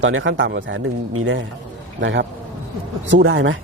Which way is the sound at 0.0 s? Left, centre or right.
Right.